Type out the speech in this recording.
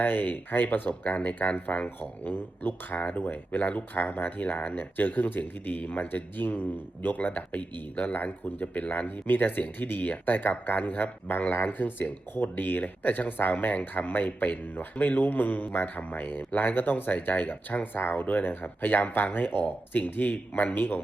ได้ให้ประสบการณ์ในการฟังของลูกค้าด้วย เวลาลูกค้ามาที่ร้านเนี่ยเจอเครื่องเสียงที่ดี มันจะยิ่งยกระดับไปอีก แล้วร้านคุณจะเป็นร้านที่มีแต่เสียงที่ดีอะแต่กลับกันครับ บางร้านเครื่องเสียงโคตรดีเลย แต่ช่างซาวแม่งทำไม่เป็นว่ะไม่รู้มึงมาทำไม ร้านก็ต้องใส่ใจกับช่างซาวด้วยนะครับ พยายามฟังให้ออกสิ่งที่มัน mix ออก